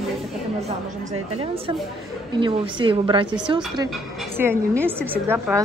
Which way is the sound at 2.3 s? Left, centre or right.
Centre.